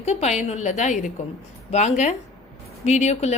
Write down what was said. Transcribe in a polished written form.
பயனுள்ளதாக இருக்கும். வாங்க வீடியோக்குள்ளே.